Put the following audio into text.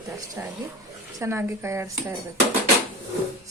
ಅಷ್ಟಾಗಿ ಚೆನ್ನಾಗಿ ಕೈ ಆಡಿಸ್ತಾ ಇರಬೇಕು.